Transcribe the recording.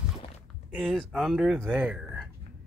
is under there.